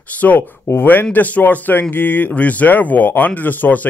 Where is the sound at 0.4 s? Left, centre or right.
Left.